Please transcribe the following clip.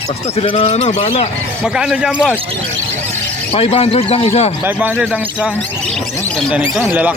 Basta sila na ano, bahala. Magkano dyan, boss? 500 lang isa. 500 ang isa. Ayan, ganda nito. Ang lalaki.